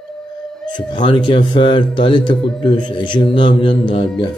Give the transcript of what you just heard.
Subhaneke ya Ferd, Talete Kuddüs, ecirna minen nar.